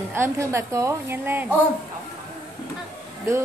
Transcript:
Ôm thương bà cố, nhanh lên. Ôm. Đưa.